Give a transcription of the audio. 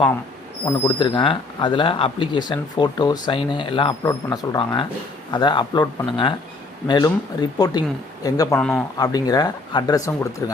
Form ஒன்று கொடுத்துருக்கேன். அதில் application, photo, sign எல்லாம் அப்லோட் பண்ண சொல்கிறாங்க. அதை அப்லோட் பண்ணுங்கள். மேலும் ரிப்போர்ட்டிங் எங்கே பண்ணணும் அப்படிங்கிற அட்ரஸும் கொடுத்துருக்கேன்.